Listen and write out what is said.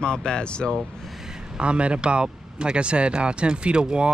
Bass. So I'm at about, like I said, 10 feet of water.